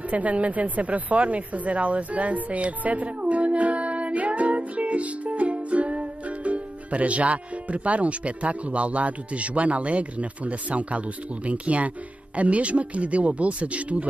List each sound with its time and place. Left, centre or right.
0.1 s speech: right